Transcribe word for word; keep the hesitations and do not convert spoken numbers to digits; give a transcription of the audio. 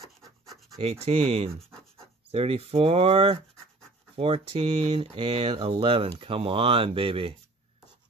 eighteen, thirty-four, fourteen, and eleven. Come on, baby.